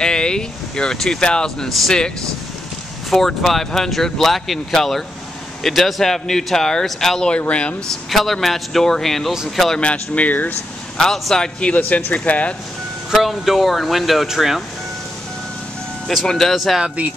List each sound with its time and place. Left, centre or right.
0.0 s a sound: centre
1.7 s speech: centre
3.1 s speech: centre
7.2 s speech: left
8.1 s speech: centre
9.8 s speech: left
11.0 s speech: centre
11.7 s speech: left
13.1 s speech: centre
16.3 s speech: centre
16.8 s speech: right